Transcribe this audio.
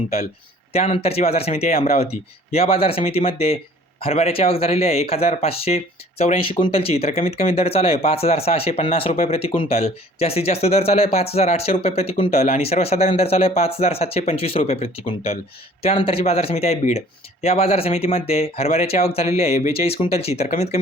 Quintal. त्यानंतरची बाजार समिती आहे अमरावती. या बाजार समितीमध्ये हरभऱ्याची आवक झालेली आहे 1584 क्विंटलची, तर कमीत कमी दर चालू आहे 5650 रुपये प्रति क्विंटल. जास्तीत जास्त दर चालू आहे 5800 रुपये प्रति क्विंटल आणि सर्वसाधारण दर चालू आहे 5725 रुपये प्रति क्विंटल. त्यानंतरची बाजार समिती आहे बीड. या बाजार समितीमध्ये हरभऱ्याची आवक झालेली आहे 42 क्विंटलची, तर कमीत कमी